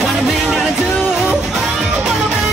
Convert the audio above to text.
What a man gotta do?